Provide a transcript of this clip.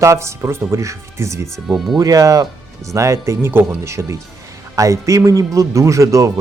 Просто вирішив йти звідси, бо буря, знаєте, нікого не щадить. А йти мені було дуже довго.